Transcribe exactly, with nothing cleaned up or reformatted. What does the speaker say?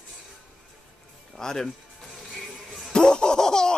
Got him.